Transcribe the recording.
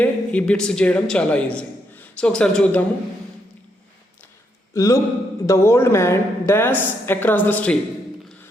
ఈ బిట్స్ చేయడం చాలా ఈజీ. సో ఒకసారి చూద్దాము. Look, the old man dash across the street.